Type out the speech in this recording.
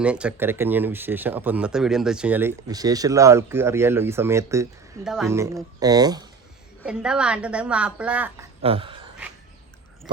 പിന്നെ ചക്കരക്കഞ്ഞിയാണ് വിശേഷം. അപ്പോൾ ഇന്നത്തെ വീഡിയോ എന്താ വെച്ച് കഴിഞ്ഞാൽ വിശേഷമുള്ള ആൾക്ക് അറിയാമല്ലോ ഈ സമയത്ത്. എന്താ പിന്നെ എന്താ വേണ്ടത് മാപ്പിള? ആ.